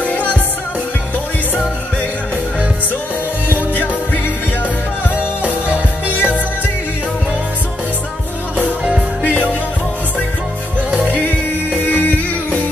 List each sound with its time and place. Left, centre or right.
0.0 s music: left
3.7 s music: left
6.0 s music: left
9.2 s music: left
11.1 s music: left